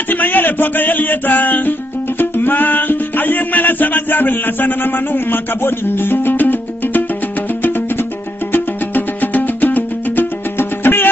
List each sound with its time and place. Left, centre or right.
0.1 s music: left
8.5 s music: left